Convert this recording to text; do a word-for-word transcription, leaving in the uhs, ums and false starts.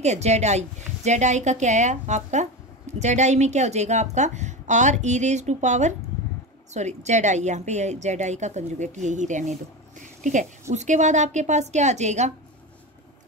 है। Z I, Z I का क्या है आपका, जेड आई में क्या हो जाएगा आपका R e raise to power, sorry Z I, यहाँ पे जेड आई का कंजुगेट यही रहने दो, ठीक है। उसके बाद आपके पास क्या आ जाएगा?